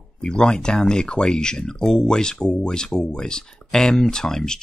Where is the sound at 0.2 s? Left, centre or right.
Left.